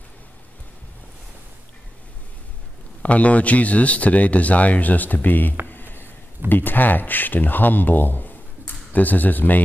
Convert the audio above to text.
Our Lord Jesus today desires us to be detached and humble. This is his main